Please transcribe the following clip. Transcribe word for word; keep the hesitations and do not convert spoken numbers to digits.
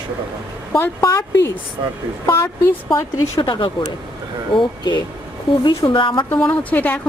Per piece? Per piece. Per piece পঁয়ত্রিশশো টাকা করে। ওকে, খুবই সুন্দর। আমার তো মনে হচ্ছে এটা এখন।